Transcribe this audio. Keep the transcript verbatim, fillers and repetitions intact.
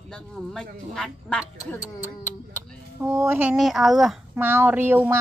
ដឹងមិនងាត់បាត់ឈឹង អូយហើយនេះឪមករាវមក។